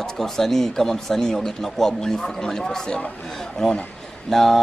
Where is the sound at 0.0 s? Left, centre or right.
Centre.